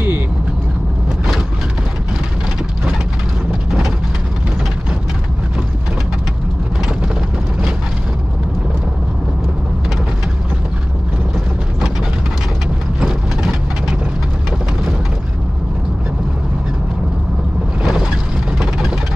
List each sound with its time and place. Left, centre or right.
13.0 s vehicle: centre
17.8 s a sound: centre
18.6 s vehicle: centre